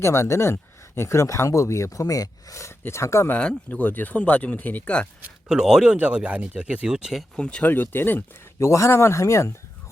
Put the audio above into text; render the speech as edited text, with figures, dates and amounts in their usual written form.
만드는 그런 방법이에요. 봄에 잠깐만 이거 이제 손 봐주면 되니까 별로 어려운 작업이 아니죠. 그래서 요채 봄철 요때는 요거 하나만 하면.